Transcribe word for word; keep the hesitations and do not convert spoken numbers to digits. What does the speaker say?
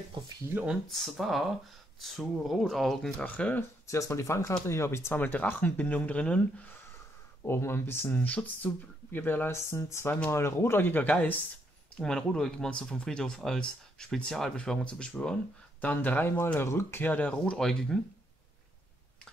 Profil und zwar zu Rotaugendrache. Zuerst mal die Fangkarte, hier habe ich zweimal Drachenbindung drinnen, um ein bisschen Schutz zu gewährleisten. Zweimal Rotäugiger Geist, um ein rotäugiges Monster vom Friedhof als Spezialbeschwörung zu beschwören. Dann dreimal Rückkehr der Rotäugigen.